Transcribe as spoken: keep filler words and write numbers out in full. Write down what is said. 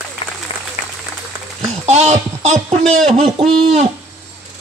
आप अपने हुकूक।